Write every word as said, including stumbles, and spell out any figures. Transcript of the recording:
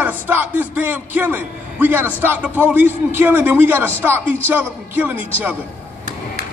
Gotta stop this damn killing. We gotta stop the police from killing, then we gotta stop each other from killing each other.